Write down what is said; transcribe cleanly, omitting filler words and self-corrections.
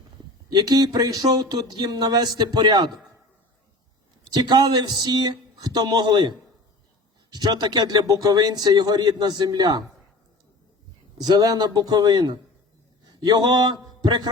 Який прийшов тут їм навести порядок. Втікали всі, хто могли. Що таке для буковинця його рідна земля? Зелена Буковина. Його прекрасна.